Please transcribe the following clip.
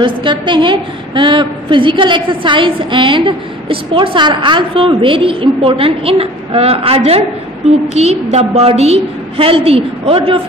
करते हैं। Physical exercise and sports are also very important in order to keep the body healthy. और जो